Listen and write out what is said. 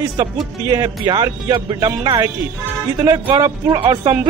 सपूत दिए हैं। बिहार की यह विडंबना है कि इतने गौरवपूर्ण और समृद्ध।